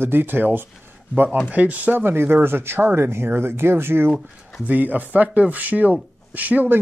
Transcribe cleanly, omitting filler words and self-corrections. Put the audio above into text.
The details, but on page 70 there is a chart in here that gives you the effective shielding.